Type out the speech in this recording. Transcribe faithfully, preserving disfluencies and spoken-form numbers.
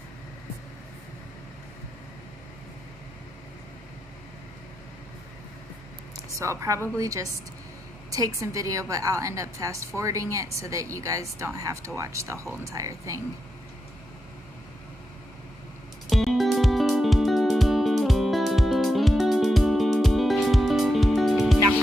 So I'll probably just take some video, but I'll end up fast forwarding it so that you guys don't have to watch the whole entire thing.